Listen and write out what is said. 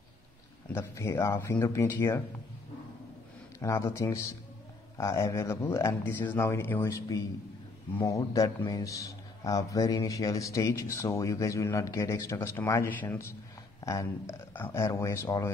The fingerprint here and other things are available. And this is now in AOSP mode, that means very initial stage, so you guys will not get extra customizations, and ArrowOS